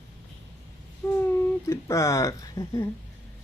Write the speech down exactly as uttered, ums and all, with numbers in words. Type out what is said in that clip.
อืมติดปาก